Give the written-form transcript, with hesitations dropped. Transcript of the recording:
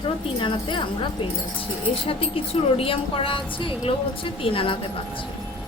3 আনাতে আমরা পেয়ে যাচ্ছি। এর সাথে কিছু রোডিয়াম করা আছে, এগুলো হচ্ছে 3 আনাতে পাচ্ছি।